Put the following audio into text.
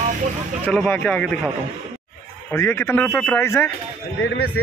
चलो बाकी आगे दिखाता हूँ। और ये कितने रुपए प्राइस है? 100 में।